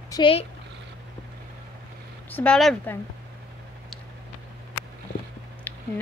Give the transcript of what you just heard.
Shape, just about everything.